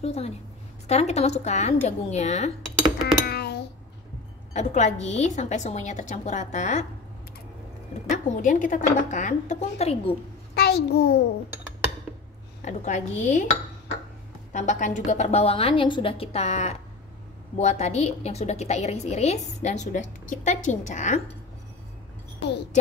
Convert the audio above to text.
Dulu tangannya. Sekarang kita masukkan jagungnya. Aduk lagi sampai semuanya tercampur rata. Nah, kemudian kita tambahkan tepung terigu. Terigu. Aduk lagi. Tambahkan juga perbawangan yang sudah kita buat tadi, yang sudah kita iris-iris dan sudah kita cincang.